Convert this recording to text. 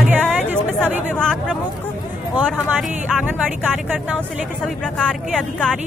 गया है, जिसमें सभी विभाग प्रमुख और हमारी आंगनबाड़ी कार्यकर्ताओं से लेकर सभी प्रकार के अधिकारी।